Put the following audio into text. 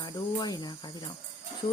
ด้วยนะคะพี่น้อง